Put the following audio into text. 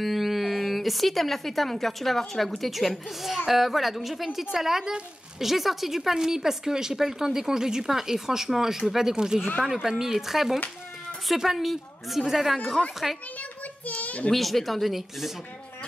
Si t'aimes la feta, mon cœur, tu vas voir, tu vas goûter, tu aimes. Voilà, donc j'ai fait une petite salade. J'ai sorti du pain de mie parce que j'ai pas eu le temps de décongeler du pain. Et franchement, je veux pas décongeler du pain. Le pain de mie, il est très bon. Ce pain de mie, si vous avez un grand frais... Oui, je vais t'en donner.